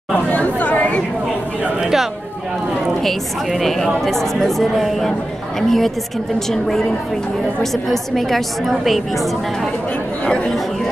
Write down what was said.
I'm sorry. Go. Hey Skune, this is Mizure, and I'm here at this convention waiting for you. We're supposed to make our snow babies tonight. I'll be here.